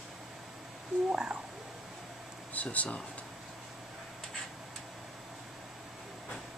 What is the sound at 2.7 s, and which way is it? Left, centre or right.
Speech, left.